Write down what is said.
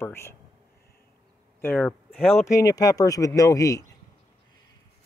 They're jalapeno peppers with no heat.